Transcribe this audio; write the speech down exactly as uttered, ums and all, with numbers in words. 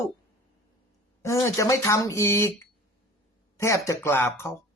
เออ จะไม่ทำอีก แทบจะกราบเขา